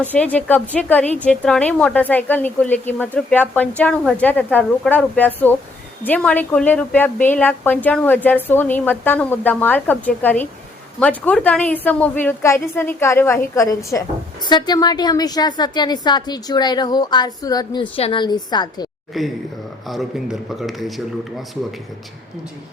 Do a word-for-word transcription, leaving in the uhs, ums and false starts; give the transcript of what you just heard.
છે, જે કબજે કરી, જે ત્રણેય મોટરસાયકલની કુલ્લે કિંમત રૂપિયા પંચાણું હજાર તથા રોકડા રૂપિયા સો, જે મળી કુલ્લે રૂપિયા બે લાખ પંચાણું હજાર સોની મત્તાનો મુદ્દામાલ કબજે કરી મજકૂર ત્રણેય ઈસમો વિરુદ્ધ કાયદેસરની કાર્યવાહી કરેલ છે. સત્ય માટે હંમેશા સત્યની સાથે જોડાઈ રહો આર સુરત ન્યૂઝ ચેનલની સાથે. કઈ અ, આરોપીની ધરપકડ થઈ છે લૂંટમાં, શું હકીકત છે? જી.